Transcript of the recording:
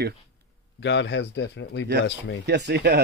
God has definitely blessed me. Yes, he has.